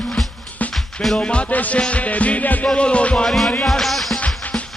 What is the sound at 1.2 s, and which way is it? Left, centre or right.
Music, left.